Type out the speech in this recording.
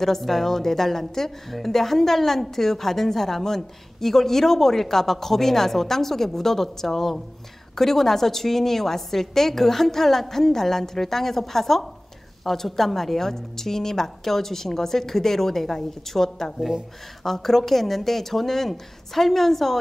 만들었어요. 네 달란트. 네. 근데 한 달란트 받은 사람은 이걸 잃어버릴까 봐 겁이 나서 땅속에 묻어뒀죠. 그리고 나서 주인이 왔을 때 그 한 달란트를 땅에서 파서 줬단 말이에요. 주인이 맡겨주신 것을 그대로 내가 이게 주었다고. 그렇게 했는데 저는 살면서